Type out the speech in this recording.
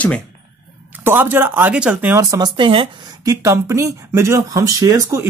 में। तो आप जरा आगे चलते हैं और समझते हैं कि कंपनी में जो हम शेयर्स को